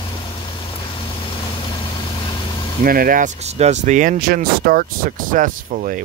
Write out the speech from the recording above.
And then it asks, does the engine start successfully?